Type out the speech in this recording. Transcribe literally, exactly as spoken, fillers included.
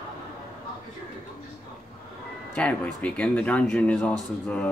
Technically speaking, the dungeon is also the